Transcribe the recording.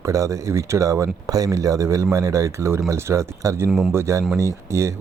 പെടാതെ എവിക്റ്റഡ് ആവാൻ ഭയമില്ലാതെ well mannered ആയിട്ടുള്ള ഒരു മത്സരാർത്ഥി. അർജുൻ മുമ്പ് ജാൻമണിയെ